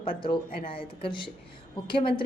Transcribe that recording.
પત્રો એનાયત કરશે. મુખ્યમંત્રી.